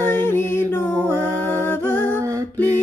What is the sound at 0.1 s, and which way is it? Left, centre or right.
Music, left.